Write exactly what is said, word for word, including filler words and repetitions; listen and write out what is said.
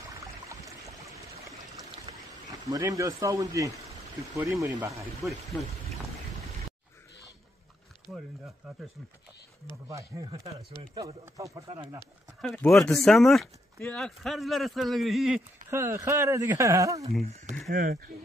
مریم دوستا اونجی توت‌خوری مریم بخیر. بریم. بریم. بریم. برد سما؟ خر لرس خره دیگه.